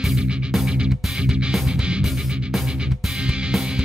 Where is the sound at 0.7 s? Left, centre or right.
Right.